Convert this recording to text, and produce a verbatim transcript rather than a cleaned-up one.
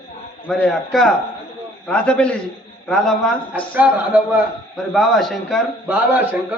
మరి అక్క రాసపల్లి రాధవ్వ, అక్క రాధవ్వ, మరి బావా శంకర్, బాబా శంకర్.